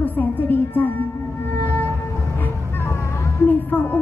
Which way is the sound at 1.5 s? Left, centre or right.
Left.